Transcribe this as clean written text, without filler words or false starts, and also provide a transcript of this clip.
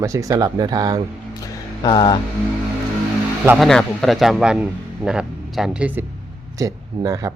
มาชิกสลับแนวทาง ลาวพัฒนาผมประจำวันนะครับจันทร์ที่ 17 นะครับ